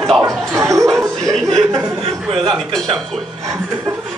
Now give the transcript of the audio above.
造型。为了让你更像鬼。